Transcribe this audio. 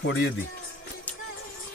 পড়িয়ে দিই।